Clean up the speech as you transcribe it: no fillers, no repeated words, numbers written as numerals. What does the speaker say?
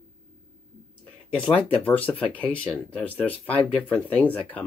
It's like diversification. There's five different things that come